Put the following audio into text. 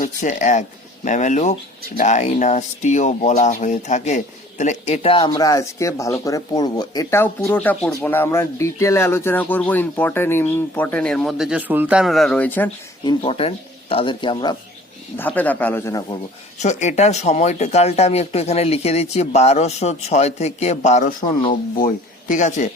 হচ্ছে এক ম্যামেলুক ডাইনাস্টিও বলা হয়ে থাকে। তাহলে এটা আমরা আজকে ভালো করে পড়বো। এটাও পুরোটা পড়বো না, আমরা ডিটেলে আলোচনা করব। ইম্পর্টেন্ট ইম্পর্টেন্ট এর মধ্যে যে সুলতানরা রয়েছেন ইম্পর্টেন্ট, তাদেরকে আমরা ধাপে ধাপে আলোচনা করব। সো এটার সময়কালটা আমি একটু এখানে লিখে দিচ্ছি, 1206 থেকে 1290, ঠিক আছে।